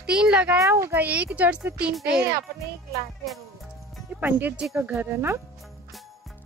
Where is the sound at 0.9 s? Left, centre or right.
Centre.